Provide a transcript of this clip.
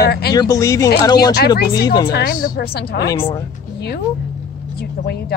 You're believing. I don't want you to believe in this the person talks anymore. You, the way you